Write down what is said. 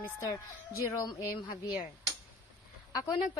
Mr. Jerome M. Javier. Ako.